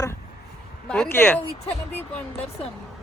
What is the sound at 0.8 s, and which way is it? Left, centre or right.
Speech, centre.